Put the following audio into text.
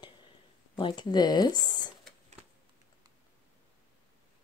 Like this.